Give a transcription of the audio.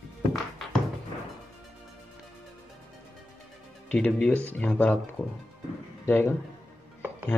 TWS यहाँ पर आपको जाएगा। यहाँ।